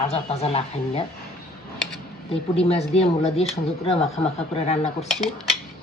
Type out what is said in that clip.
তাজা তাজা লাফাইনা। তো এই পুঁটি মাছ দিয়ে মূলা দিয়ে সুন্দর করে মাখা মাখা করে রান্না করছি।